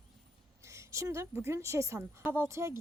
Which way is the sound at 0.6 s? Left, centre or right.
Right.